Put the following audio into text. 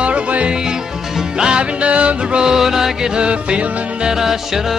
Away. Driving down the road, I get a feeling that I should have.